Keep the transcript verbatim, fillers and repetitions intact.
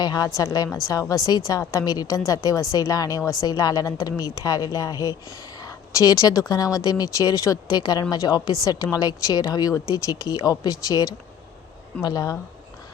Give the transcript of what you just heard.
हा चालला आहे माझा वसईचा. आता मी रिटर्न जाते वसईला आणि वसईला आल्यानंतर मी इथे आलेले आहे चेअरच्या दुकानामध्ये. मी चेअर शोधते, कारण माझ्या ऑफिससाठी मला एक चेअर हवी होती, जी की ऑफिस चेअर मला.